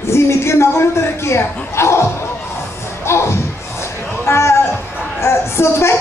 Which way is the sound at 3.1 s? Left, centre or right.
Left.